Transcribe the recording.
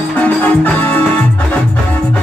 (no speech)